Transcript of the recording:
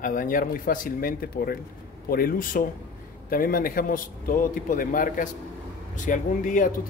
dañar muy fácilmente por el uso. También manejamos todo tipo de marcas. Si algún día tú